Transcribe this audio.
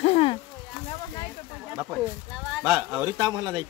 Va, pues. Va, ahorita vamos a la de.